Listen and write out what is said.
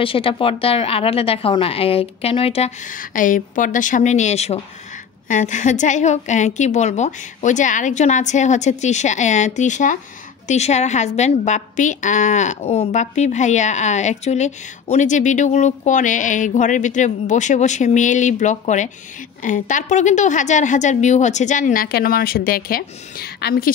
সেটা পর্দার আড়ালে দেখাও না, কেন এটা এই পর্দার সামনে নিয়ে এসো। যাই হোক, কি বলবো, ওই যে আরেকজন আছে হচ্ছে তৃষার হাজব্যান্ড বাপ্পি, ও বাপ্পি ভাইয়া, অ্যাকচুয়ালি উনি যে ভিডিওগুলো করে এই ঘরের ভিতরে বসে বসে মেয়েলি ব্লগ করে, তারপরেও কিন্তু হাজার হাজার ভিউ হচ্ছে, জানি না কেন মানুষের দেখে। আমি কি।